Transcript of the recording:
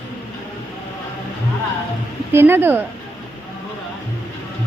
తినదు.